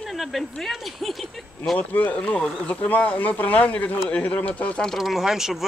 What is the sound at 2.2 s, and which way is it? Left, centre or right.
Speech, left.